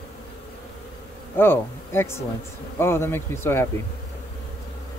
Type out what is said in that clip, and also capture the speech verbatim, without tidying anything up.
Oh, excellent. Oh, that makes me so happy.